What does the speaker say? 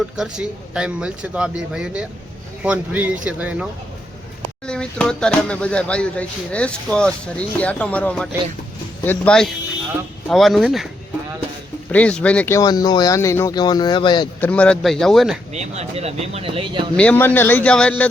કરશી, time મળશે તો આ બે ભાઈઓને ફોન ફ્રી છે તો એનો. એટલે મિત્રો, અત્યારે અમે બધા ભાઈઓ જાય છીએ રેસકોર્સ રીંગે આટો મારવા માટે. વેદભાઈ, આવવાનું હે ને? પ્રિન્સભાઈને કહેવાનું ન હોય, આને ન કહેવાનું હોય. ભાઈ ધર્મરાજભાઈ, જવું હે ને? મહેમાન છે, મહેમાનને લઈ જવાનું. મહેમાનને લઈ જવા એટલે.